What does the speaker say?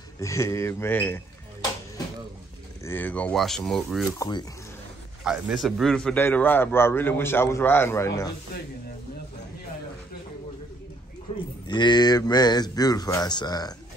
Yeah, man. Yeah, gonna wash them up real quick. It's a beautiful day to ride, bro. I really wish I was riding right now. Yeah, man, it's beautiful outside.